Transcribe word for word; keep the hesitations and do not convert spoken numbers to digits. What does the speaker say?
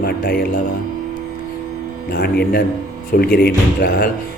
மாட்டாய் அல்லவா? நான் என்ன சொல்கிறேன் என்றால்,